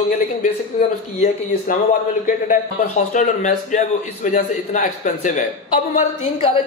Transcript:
होंगे, लेकिन basic reason उसकी ये है कि ये इस्लामाबाद में लोकेटेड है, पर हॉस्टल और मेस जो है वो इस वजह से इतना एक्सपेंसिव है। अब हमारे तीन कॉलेज।